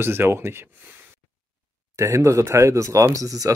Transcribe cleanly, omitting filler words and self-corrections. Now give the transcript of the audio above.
Muss es ja auch nicht. Der hintere Teil des Rahmens ist jetzt